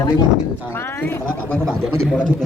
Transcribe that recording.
เรียกว่าเป็นบูชาขึ้นสักการะกราบไหว้พระบาทเดี๋ยวมาหยิบคนละชุด